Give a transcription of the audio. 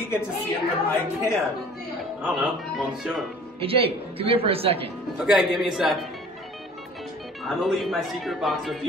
Get to see it, but I can? I don't know. Well, show him. Hey Jake, come here for a second. Okay, give me a sec. I'm gonna leave my secret box with you.